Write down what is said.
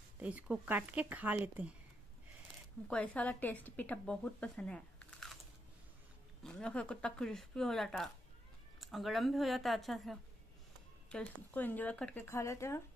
तो इसको काट के खा लेते हैं। हमको ऐसा वाला टेस्टी पीठा बहुत पसंद है। देखो कितना क्रिस्पी हो जाता है और गर्म भी हो जाता है अच्छा से। तो इसको एंजॉय करके खा लेते हैं।